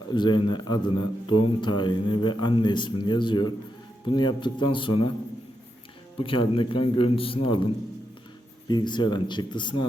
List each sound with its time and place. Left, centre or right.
0.1 s a man's voice: centre
6.1 s speech: left